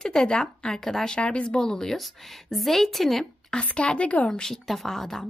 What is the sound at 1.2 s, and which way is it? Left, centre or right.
Speech, left.